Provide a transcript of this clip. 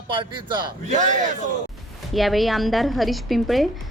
पार्टीचा. यावेळी आमदार हरीश पिंपळे.